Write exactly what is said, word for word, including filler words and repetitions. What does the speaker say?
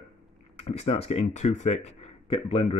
If it starts getting too thick, get the blender.